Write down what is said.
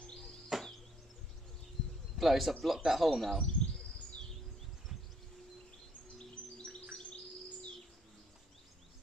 Close, I've blocked that hole now.